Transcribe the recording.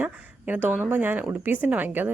ഇങ്ങനെ തോന്നുമ്പോൾ ഞാൻ ഉടുപ്പീസിന്റെ വാങ്ങിക്കും. അത്.